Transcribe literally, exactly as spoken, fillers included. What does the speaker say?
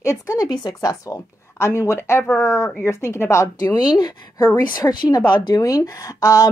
It's gonna be successful. I mean, whatever you're thinking about doing or researching about doing, um,